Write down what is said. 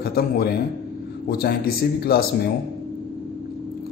ख़त्म हो रहे हैं, वो चाहे किसी भी क्लास में हो।